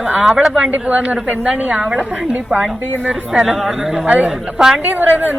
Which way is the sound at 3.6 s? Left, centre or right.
Centre.